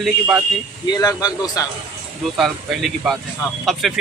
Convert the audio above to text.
पहले की बात है? ये लगभग 2 साल। 2 साल पहले की बात है। हाँ। तब से फिर।